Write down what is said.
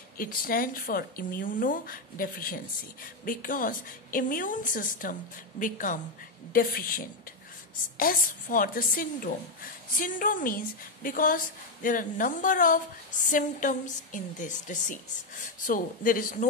It stands for immunodeficiency because immune system become deficient. S for the syndrome. Syndrome means because there are number of symptoms in this disease. So there is no